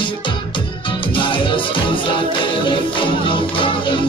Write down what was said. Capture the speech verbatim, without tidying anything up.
N-ai răspuns la telefon, no problem.